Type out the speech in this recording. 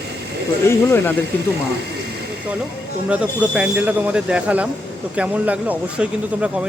তো এই হলো এনাদের কিন্তু মা। তো চলো, তোমরা তো পুরো প্যান্ডেলটা তোমাদের দেখালাম, তো কেমন লাগলো অবশ্যই কিন্তু তোমরা কমেন্ট।